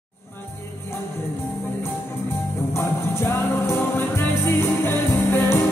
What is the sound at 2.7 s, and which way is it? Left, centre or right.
Music, left.